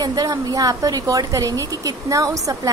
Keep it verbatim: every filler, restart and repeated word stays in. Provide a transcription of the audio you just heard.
अंदर हम यहाँ पर रिकॉर्ड करेंगे कि कितना उस सप्लाई।